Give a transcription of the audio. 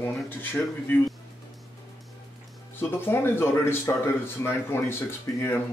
Wanted to share with you. So the phone is already started. It's 9:26 p.m.